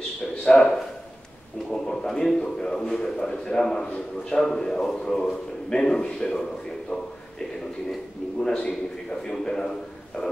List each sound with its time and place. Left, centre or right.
0.4 s a man's voice: centre
8.4 s a man's voice: centre
10.2 s a sound: left